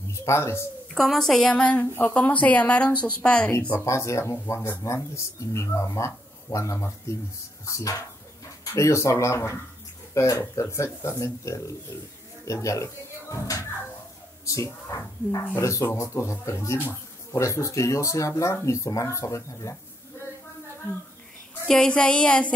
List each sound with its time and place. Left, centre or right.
0.1 s speech: left
0.9 s a woman's voice: centre; by 3.5 s left
3.8 s speech: left
21.6 s a sound: centre